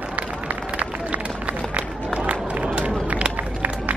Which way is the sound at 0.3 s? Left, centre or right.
Right.